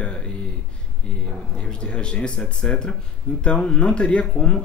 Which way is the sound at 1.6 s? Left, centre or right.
Centre.